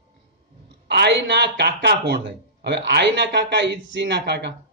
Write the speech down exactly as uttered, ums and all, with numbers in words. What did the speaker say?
આઈના કાકા કોણ થાય? હવે આઈના કાકા ઈ સી ના કાકા.